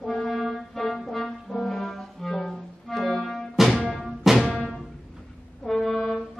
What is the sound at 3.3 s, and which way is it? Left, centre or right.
Music, centre.